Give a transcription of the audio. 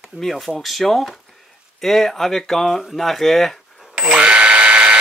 Mis en fonction et avec un arrêt.